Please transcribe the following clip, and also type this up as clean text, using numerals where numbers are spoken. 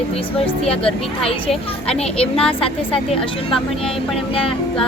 30 વર્ષથી આ ગરબી થાય છે અને એમના સાથે સાથે અશ્વિન બામણિયાએ પણ એમને.